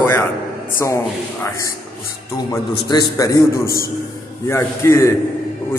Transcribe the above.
São as turmas dos três períodos. E aqui os